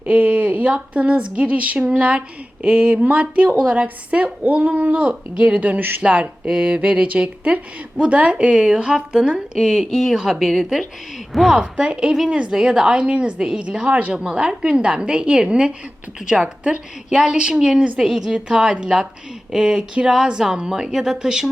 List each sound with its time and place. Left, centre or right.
0.0 s speech: right
4.1 s a woman's voice: right
5.5 s a woman's voice: right
13.8 s a woman's voice: right
14.1 s speech: right